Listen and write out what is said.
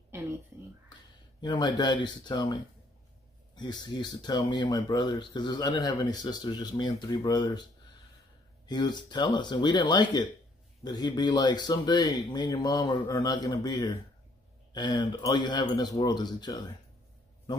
Anything. You know, my dad used to tell me, he used to tell me and my brothers, because I didn't have any sisters, just me and three brothers. He would tell us, and we didn't like it, but he'd be like, someday me and your mom are not going to be here, and all you have in this world is each other. No